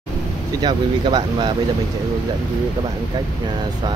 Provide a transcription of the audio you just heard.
Xin chào quý vị các bạn, và bây giờ mình sẽ hướng dẫn quý vị các bạn cách xóa.